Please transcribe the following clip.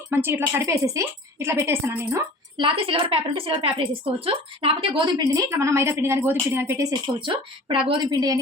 మంచిగా ఇట్లా తడిపేసేసి ఇట్లా పెట్టేస్తున్నాను నేను. లేకపోతే సిల్వర్ పేపర్ ఉంటే సిల్వర్ పేపర్ వేసేసుకోవచ్చు. లేకపోతే గోధుమ పిండిని ఇట్లా మనం మైదా పిండి కానీ గోధుమ పిండి కానీ పెట్టేసేసుకోవచ్చు. ఇప్పుడు ఆ గోధుమ పిండి.